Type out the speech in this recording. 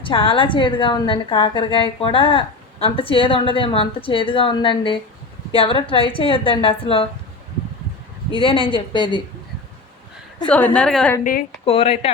చాలా చేదుగా ఉందండి. కాకరకాయ కూడా అంత చేదు ఉండదేమో, అంత చేదుగా ఉందండి. ఎవరు ట్రై చేయొద్దండి అసలు. ఇదే నేను చెప్పేది. సో విన్నారు కదండి, కూర అయితే.